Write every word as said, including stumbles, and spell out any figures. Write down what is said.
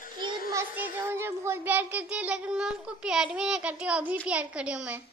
Cute मस्ती जो मुझे बहुत प्यार करती है, लेकिन मैं उसको प्यार भी नहीं करती हूँ, अभी प्यार कर रही हूँ मैं।